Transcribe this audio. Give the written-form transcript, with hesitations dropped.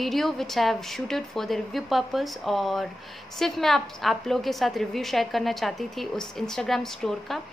Video which I have shooted for the review purpose, और सिर्फ मैं आप लोगों के साथ रिव्यू शेयर करना चाहती थी उस इंस्टाग्राम स्टोर का।